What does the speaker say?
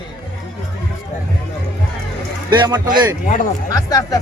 দে আমারটা দে। আস্তে আস্তে।